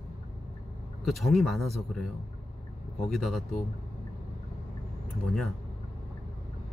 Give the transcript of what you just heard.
그 정이 많아서 그래요. 거기다가 또 뭐냐?